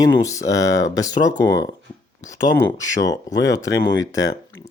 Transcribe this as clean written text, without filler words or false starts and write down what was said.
Мінус безстрокового в тому, що ви отримуєте.